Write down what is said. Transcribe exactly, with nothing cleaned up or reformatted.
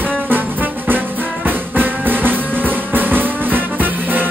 (no speech)